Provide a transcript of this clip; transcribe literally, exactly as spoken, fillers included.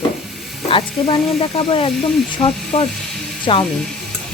আজকে বানিয়ে দেখাবো একদম ঝটপট চাউমিন।